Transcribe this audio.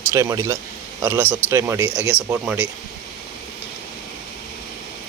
Subscribe ಮಾಡಿಲ್ಲ ಅವರೆಲ್ಲ subscribe ಮಾಡಿ, ಹಾಗೆ ಸಪೋರ್ಟ್ ಮಾಡಿ.